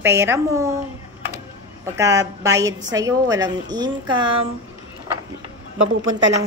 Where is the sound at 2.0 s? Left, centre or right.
Centre.